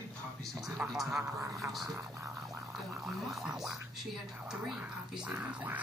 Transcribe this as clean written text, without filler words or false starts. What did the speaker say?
Poppy seeds at any time prior to getting sick? The muffins. She had 3 poppy seed muffins.